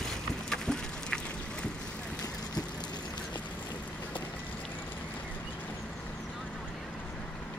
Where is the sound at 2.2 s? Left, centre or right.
Left.